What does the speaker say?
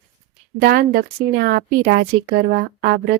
દાન દક્ષિણા આપી રાજી કરવા. આ વ્રત.